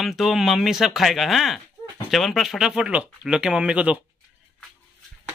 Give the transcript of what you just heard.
हम तो मम्मी सब खाएगा। हाँ, च्यवनप्राश फटाफट लो, लो के मम्मी को दो।